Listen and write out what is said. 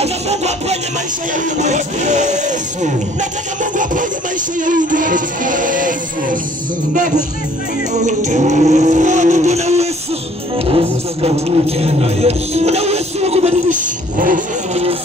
Nataka Mungu aponye maisha ya huyu mtu. Nataka Mungu aponye maisha ya huyu mtu. Baba, Mungu una uwezo. Una uwezo wa kubadilisha.